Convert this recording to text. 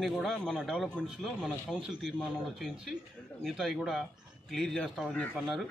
కూడా మన డెవలప్మెంట్స్లో మన కౌన్సిల్ తీర్మానంలో చేయించి మిగతాయి కూడా క్లియర్ చేస్తామని చెప్పి అన్నారు.